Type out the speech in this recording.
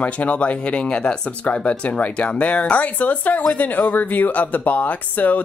My channel by hitting that subscribe button right down there. All right, so let's start with an overview of the box. So